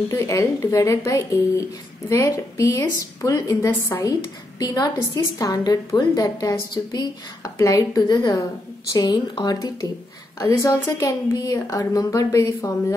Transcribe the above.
Into L divided by AE, where P is pull in the site, P0 is the standard pull that has to be applied to the chain or the tape. This also can be remembered by the formula.